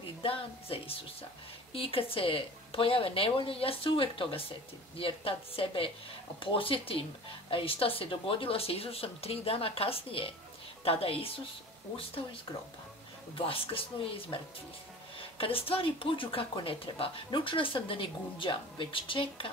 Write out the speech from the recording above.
Dan za Isusa. I kad se pojave nevolje, ja se uvek toga setim, jer tad sebe podsjetim i šta se dogodilo sa Isusom 3 dana kasnije. Tada je Isus ustao iz groba, vaskrsnuo je iz mrtvih. Kada stvari pođu kako ne treba, naučila sam da ne gunđam, već čekam.